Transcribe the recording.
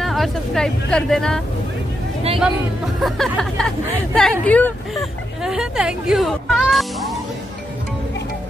और सब्सक्राइब कर देना। Thank you, thank you.